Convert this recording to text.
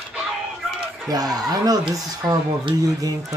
Yeah, I know this is horrible Ryu gameplay.